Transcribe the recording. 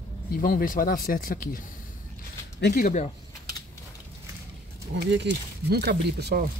E vamos ver se vai dar certo isso aqui. Vem aqui, Gabriel. Vamos ver aqui. Nunca abri, pessoal.